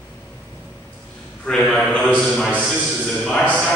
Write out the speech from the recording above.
Pray, my brothers and my sisters, that my